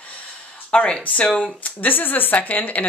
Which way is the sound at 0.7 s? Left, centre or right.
Left.